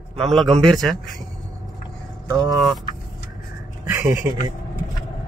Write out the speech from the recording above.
મામલો ગંભીર છે તો.